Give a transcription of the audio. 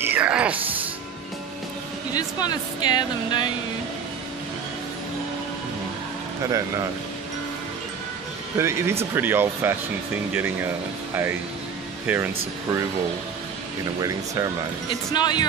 Yes! You just want to scare them, don't you? I don't know. But it is a pretty old-fashioned thing, getting a parent's approval in a wedding ceremony. It's not your